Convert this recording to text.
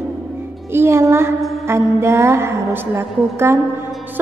Ialah Anda harus lakukan.